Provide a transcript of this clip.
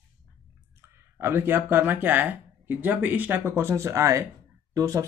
अब देखिए अब करना क्या है कि जब भी इस टाइप का क्वेश्चन आए तो सबसे